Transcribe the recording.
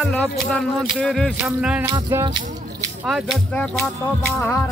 প্রধানমন্ত্রীর সামনে আছে, দেখতে কত বাহার।